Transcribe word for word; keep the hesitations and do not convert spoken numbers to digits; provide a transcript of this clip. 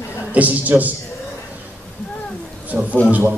This is just... So I've always wanted.